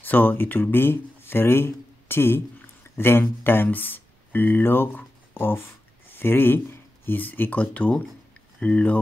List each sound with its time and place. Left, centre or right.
0.0 s speech: left